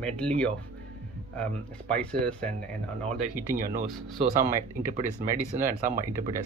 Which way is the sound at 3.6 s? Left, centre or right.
Right.